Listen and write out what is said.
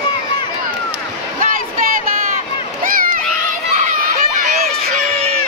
Vai Sveva! Colpisci!